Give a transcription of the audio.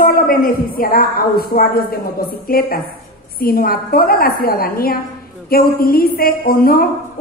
Solo beneficiará a usuarios de motocicletas, sino a toda la ciudadanía que utilice o no.